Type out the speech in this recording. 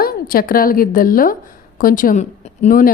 చక్రాల గిద్దల్లో కొంచెం నూనె.